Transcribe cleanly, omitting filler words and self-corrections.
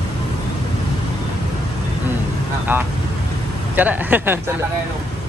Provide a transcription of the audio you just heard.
Ừ. Đó. Chất đấy. Chất lượng.